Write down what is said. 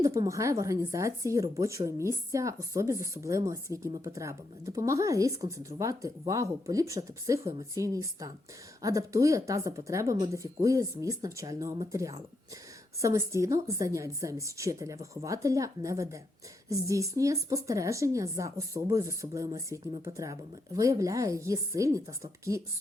Допомагає в організації робочого місця особі з особливими освітніми потребами, допомагає їй сконцентрувати увагу, поліпшити психоемоційний стан, адаптує та за потреби модифікує зміст навчального матеріалу. Самостійно занять замість вчителя-вихователя не веде. Здійснює спостереження за особою з особливими освітніми потребами, виявляє її сильні та слабкі.